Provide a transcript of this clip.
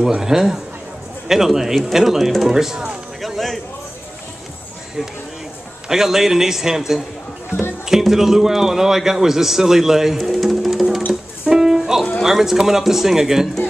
What, huh? And a lay, of course. I got laid. I got laid in East Hampton. Came to the luau and all I got was a silly lay. Oh, Armin's coming up to sing again.